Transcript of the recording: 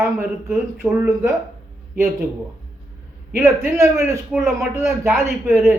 இருக்குன்னு சொல்லுங்க, ஏற்றுக்குவோம். இல்லை திருநெல்வேலி ஸ்கூலில் மட்டும்தான் ஜாதி பேர்,